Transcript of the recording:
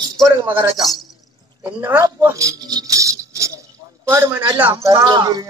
போடுங்க மகாராஜா. என்ன போடுமா நல்லா.